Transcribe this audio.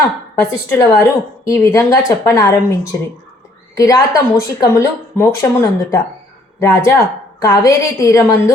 వశిష్ఠుల వారు ఈ విధంగా చెప్పనారంభించిరి. కిరాత మూషికములు మోక్షమునందుట. రాజా, కావేరీ తీరమందు.